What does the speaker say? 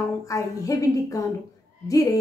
Aí reivindicando direitos.